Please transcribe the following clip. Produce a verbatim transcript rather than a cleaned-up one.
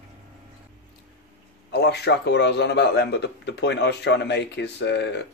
I lost track of what I was on about then, but the, the point I was trying to make is uh,